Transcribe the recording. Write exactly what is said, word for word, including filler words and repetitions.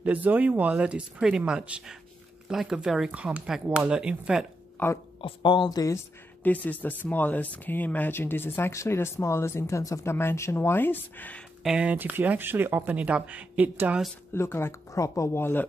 The Zoii wallet is pretty much like a very compact wallet. In fact, out of all this, this is the smallest. Can you imagine? This is actually the smallest in terms of dimension wise. And if you actually open it up, it does look like a proper wallet.